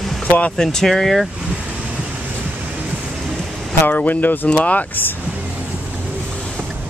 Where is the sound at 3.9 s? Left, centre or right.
Left.